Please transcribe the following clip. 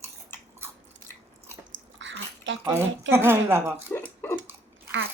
হাতটা দেখো।